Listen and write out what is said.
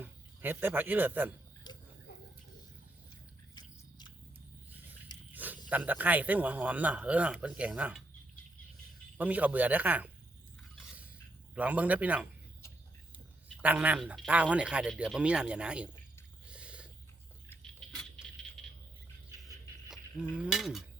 เห็ดใส่ผักอีเลิศสั่น ตำตะไคร้ใส่หัวหอมเนาะเออเนาะเป็นแกงเนาะ มันมีข้าวเบื่อด้วยค่ะ ลองเบิ่งเด้อพี่น้อง ตั้งน้ำเต้าเขาเนี่ยค่ะเดือดๆบ่มีน้ำอย่านะอีก